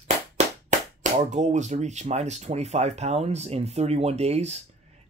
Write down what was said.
Our goal was to reach minus 25 pounds in 31 days.